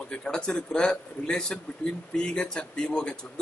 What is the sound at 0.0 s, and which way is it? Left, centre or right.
Speech, centre.